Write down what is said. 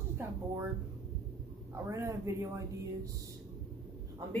I just got bored. I ran out of video ideas. I'm